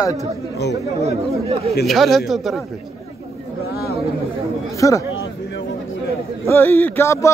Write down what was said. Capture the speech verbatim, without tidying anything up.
شحال هاد الضريبات؟ فرح. هاي كاع.